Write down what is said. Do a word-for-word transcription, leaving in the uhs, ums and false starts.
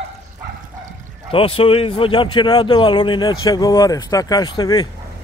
To su izvođači radova, ali oni neće govore. Šta kažete vi?